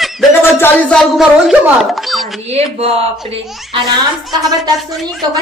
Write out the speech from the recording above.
देखा भाई, 40 साल की उम्र होई हमार। अरे बाप रे, आराम से कहबा तब सुनी, तो